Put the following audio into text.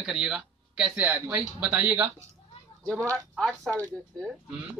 करिएगा कैसे आया भाई, बताइएगा। जब हम 8 साल के थे।